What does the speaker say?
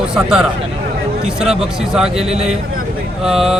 सातारा. तिसरं बक्षीस हा गेलेले.